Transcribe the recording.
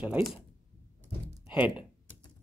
Initialize head.